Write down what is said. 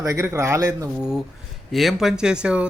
దగ్గరికి రాలేదు. నువ్వు ఏం పని చేసావు?